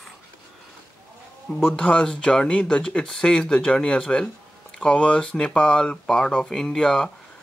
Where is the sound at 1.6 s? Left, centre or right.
Centre.